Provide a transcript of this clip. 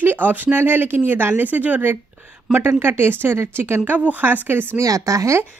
Optional है, लेकिन ये डालने से जो रेड मटन का टेस्ट है, रेड चिकन का, वो खासकर इसमें आता है।